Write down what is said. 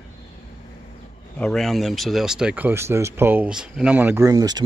around them so they'll stay close to those poles. And I'm going to groom this tomorrow.